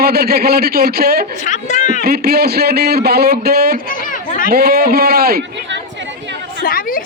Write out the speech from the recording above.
আমাদের যে খেলাটি চলছে দ্বিতীয় শ্রেণীর বালকদের মোরগ লড়াই।